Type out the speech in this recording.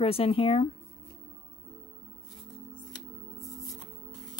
In here.